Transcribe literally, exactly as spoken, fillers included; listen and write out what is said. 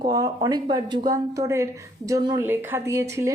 অনেকবার যুগান্তরের জন্য লেখা দিয়েছিলেন।